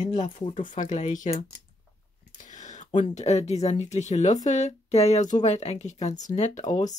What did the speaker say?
Händlerfoto vergleiche. Und dieser niedliche Löffel, der ja soweit eigentlich ganz nett aussieht.